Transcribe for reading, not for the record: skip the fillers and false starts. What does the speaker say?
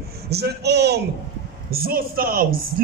Że on został.